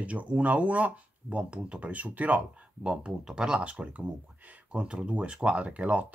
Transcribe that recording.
1-1, buon punto per il Südtirol, buon punto per l'Ascoli, comunque contro due squadre che lottano.